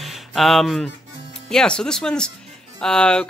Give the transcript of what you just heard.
Yeah, so this one's